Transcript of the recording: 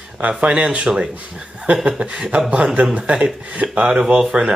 Financially abundant night out of all for now.